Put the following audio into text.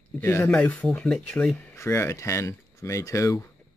It is a mouthful, literally. 3 out of 10 for me too.